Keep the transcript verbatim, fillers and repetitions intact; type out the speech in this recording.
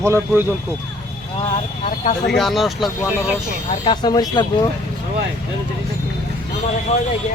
ফলের প্রয়োজন খুব। আর আর কাঁচামরিচ। এদিকে আনারস লাগবো, আনারস। আর কাঁচামরিচ লাগবো।